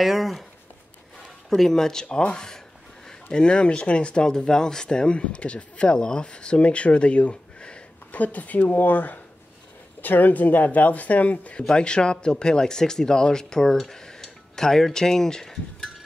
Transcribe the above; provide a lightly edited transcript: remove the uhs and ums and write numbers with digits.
Tire pretty much off, and now I'm just going to install the valve stem because it fell off. So make sure that you put a few more turns in that valve stem. The bike shop, they'll pay like $60 per tire change.